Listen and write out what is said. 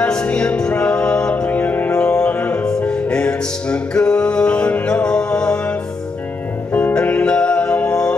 That's the appropriate north. It's the good north, and I